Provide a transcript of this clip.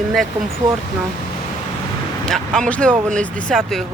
Некомфортно. А можливо, вони з 10-ї.